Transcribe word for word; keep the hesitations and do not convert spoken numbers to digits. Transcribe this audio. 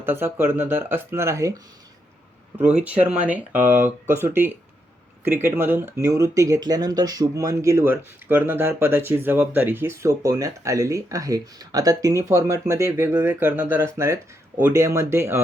भारताचा कर्णधार असणार आहे. रोहित शर्माने कसोटी क्रिकेटमधून निवृत्ती घेतल्यानंतर शुभमन गिलवर कर्णधार पदाची जबाबदारी ही सोपवण्यात आलेली आहे. आता तिन्ही फॉर्मॅटमध्ये वेगवेगळे कर्णधार असणार आहेत. ओ डी आयमध्ये.